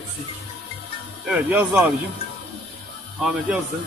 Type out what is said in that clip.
Eksik. Evet, yazdı abicim. Ahmet yazdı.